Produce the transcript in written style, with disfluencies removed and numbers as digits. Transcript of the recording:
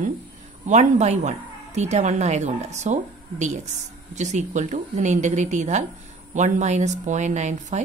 1 by 1, theta 1 ആയതുകൊണ്ട്. So dx which is equal to, ഇതിനെ integrate ചെയ്താൽ 1 minus 0.95.